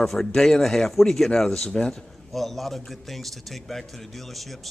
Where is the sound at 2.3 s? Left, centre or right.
Centre.